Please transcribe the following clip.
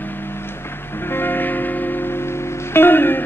(no speech)